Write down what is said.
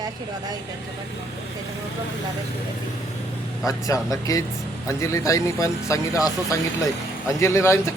आशीर्वाद आहे त्यांच्या पाठीमागं, त्याच्यामुळे प्रफुल्लदादा शिवराज. अच्छा, नक्कीच अंजलीताईंनी पण सांगितलं, असं सांगितलंय. अंजलीताईंचं.